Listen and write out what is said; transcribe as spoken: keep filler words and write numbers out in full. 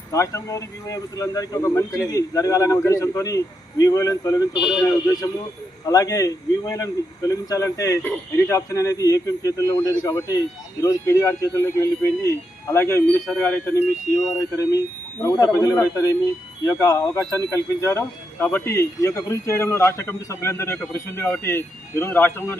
రాష్ట్రంలోని వివోఏ మిత్రులందరికీ ఒక మంచిది జరగాలనే ఉద్దేశంతో వివోఏలను తొలగించకూడదనే ఉద్దేశము. అలాగే వివోఏలను తొలగించాలంటే ఎడిట్ ఆప్షన్ అనేది ఏపీఎం చేతుల్లో ఉండేది కాబట్టి ఈరోజు పీడీ గారి చేతుల్లోకి వెళ్ళిపోయింది. అలాగే మినిస్టర్ గారు అయితేనేమి, సీఓ గారు అయితేనేమి, ప్రభుత్వ ప్రజలు ఎవరైతేనేమి ఈ యొక్క అవకాశాన్ని కల్పించారు. కాబట్టి ఈ యొక్క కృషి చేయడంలో రాష్ట్ర కమిటీ సభ్యులందరి యొక్క కృషి ఉంది. కాబట్టి ఈరోజు రాష్ట్రంలో.